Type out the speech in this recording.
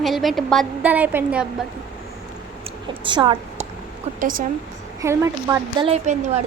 Helmet బద్దలైపోయింది అబ్బాకి. Head shot కొట్టేసాం, helmet బద్దలైపోయింది వాడు.